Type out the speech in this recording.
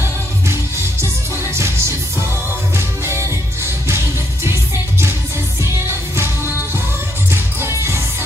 Just wanna touch you for a minute. Maybe 3 seconds is enough for my heart to quit.